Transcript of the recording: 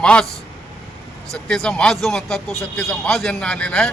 माज, सत्तेचा माज जो म्हणतात तो सत्तेचा माज यांना आलेला आहे.